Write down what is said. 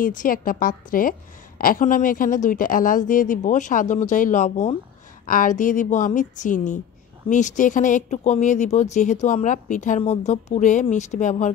নিয়েছি একটা পাত্রে। এখন আমি এখানে দুইটা এলাচ দিয়ে দিব, স্বাদ অনুযায়ী লবণ, আর দিয়ে দিব আমি চিনি। মিষ্টি এখানে একটু কমিয়ে দিব, যেহেতু আমরা পিঠার মধ্যে পুরে মিষ্টি ব্যবহার।